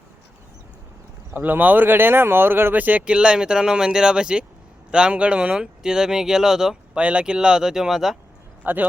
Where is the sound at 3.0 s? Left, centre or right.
Centre.